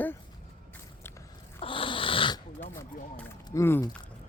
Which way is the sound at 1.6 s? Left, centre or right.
Left.